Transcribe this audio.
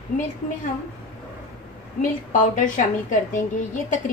Milk में हम milk powder शामिल कर देंगे। ये।